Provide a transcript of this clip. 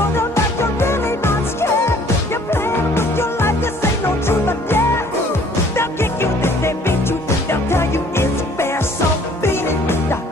Them that you're really not scared. You're playing with your life, this ain't no truth or dare. They'll kick you, then they beat you, then they'll tell you it's fair. So beat it.